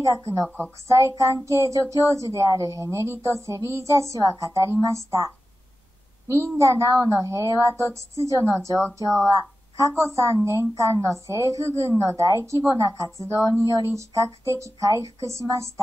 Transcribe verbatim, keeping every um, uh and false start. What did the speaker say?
学の国際関係助教授であるヘネリト・セビージャ氏は語りました。ミンダナオの平和と秩序の状況は、過去さんねんかんの政府軍の大規模な活動により比較的回復しました。